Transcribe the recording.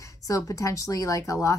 So potentially like a loss.